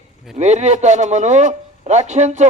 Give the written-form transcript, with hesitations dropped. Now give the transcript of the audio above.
వెర్రితనమును రక్షించ.